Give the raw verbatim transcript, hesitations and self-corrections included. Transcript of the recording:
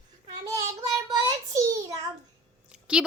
আমি একবার বলেছিলাম। কি?